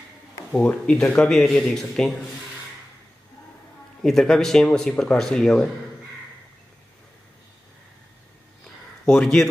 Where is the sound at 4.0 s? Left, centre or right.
Centre.